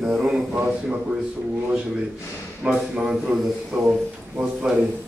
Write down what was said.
Runu, hvala svima koji su uložili maksimalan trud da se to ostvari.